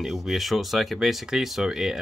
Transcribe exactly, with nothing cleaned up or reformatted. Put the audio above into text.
It will be a short circuit basically, so it